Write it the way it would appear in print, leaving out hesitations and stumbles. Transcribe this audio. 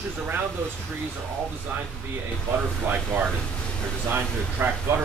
Around those trees are all designed to be a butterfly garden. They're designed to attract butterflies.